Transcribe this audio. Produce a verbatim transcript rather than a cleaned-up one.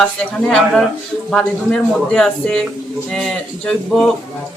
এখানে আমরা বালিদুমের মধ্যে আছে জৈব।